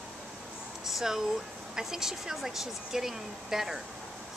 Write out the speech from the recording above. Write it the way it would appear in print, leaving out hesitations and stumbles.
So I think she feels like she's getting better.